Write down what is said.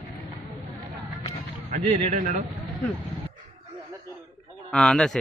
Anji late అయినాడు. అందరు.